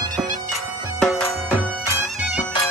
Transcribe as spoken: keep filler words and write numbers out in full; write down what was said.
(no speech)